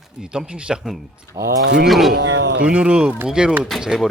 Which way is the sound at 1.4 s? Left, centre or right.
Right.